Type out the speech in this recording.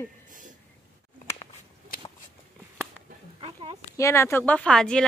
Ia na·tokba paji.